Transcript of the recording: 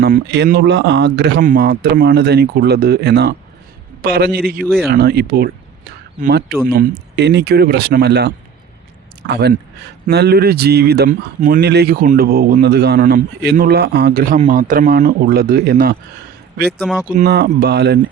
എന്നുള്ള ആഗ്രഹം മാത്രമാണ് തനിക്കുള്ളത് എന്ന് പറഞ്ഞിരിക്കുകയാണ് ഇപ്പോൾ. മറ്റൊന്നും എനിക്കൊരു പ്രശ്നമല്ല. അവൻ നല്ലൊരു ജീവിതം മുന്നിലേക്ക് കൊണ്ടുപോകുന്നത് കാണണം എന്നുള്ള ആഗ്രഹം മാത്രമാണ് ഉള്ളത് എന്ന് വ്യക്തമാക്കുന്ന ബാലൻ.